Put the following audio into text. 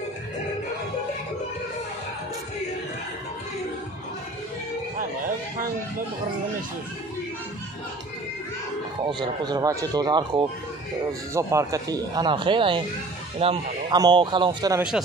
Ҳозир, ҳозир ваче тоже арко зоопаркати анам хел инам амо калон фта намешинас.